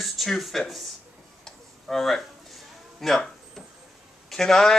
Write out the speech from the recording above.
2/5. All right. Now, can I